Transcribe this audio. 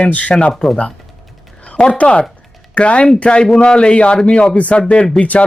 সেনাপ্রধান। অর্থাৎ crime tribunal এই আর্মি অফিসারদের বিচার।